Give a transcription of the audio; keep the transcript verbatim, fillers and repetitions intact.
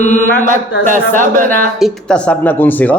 মাকতাসাবনা। ইকতাসাবনা কোন সিগা?